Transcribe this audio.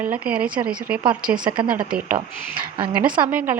കയറി ചെറിയ ചെറിയ പർച്ചേസൊക്കെ നടത്തി കേട്ടോ. അങ്ങനെ സമയം.